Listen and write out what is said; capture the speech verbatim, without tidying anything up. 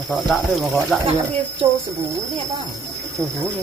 ក៏ដាក់ទៅមកក៏ដាក់ ដាក់វាចូលសាប៊ូនេះបង ចូលសាប៊ូ។